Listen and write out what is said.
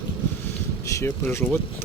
Ще Peugeot.